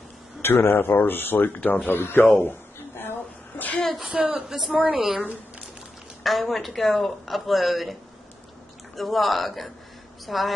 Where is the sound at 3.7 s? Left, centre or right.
Centre.